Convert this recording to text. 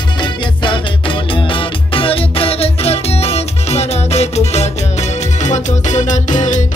Empieza a revolear. María Teresa, tienes ganas de cumbia. Cuando suena el merengue.